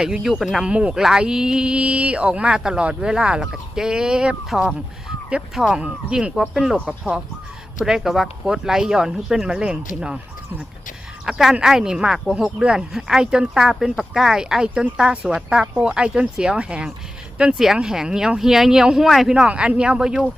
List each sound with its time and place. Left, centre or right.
0.0 s speech: centre
0.6 s speech: right
0.9 s speech: centre
5.5 s speech: centre
7.8 s speech: centre
11.3 s speech: centre
19.0 s speech: centre
19.3 s speech: centre